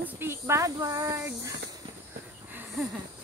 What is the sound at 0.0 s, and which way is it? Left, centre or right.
Speech, right.